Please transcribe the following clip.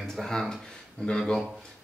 Into the hand. I'm going to go.